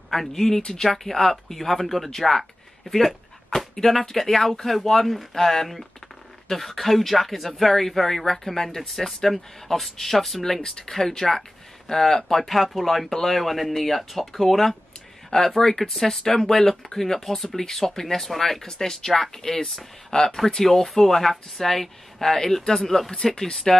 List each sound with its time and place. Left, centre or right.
0.1 s speech: centre
2.9 s dog: centre
4.1 s speech: centre
20.1 s speech: left
20.5 s speech: centre
23.1 s speech: left